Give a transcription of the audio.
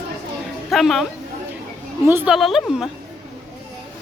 Tamam. Muz da alalım mı?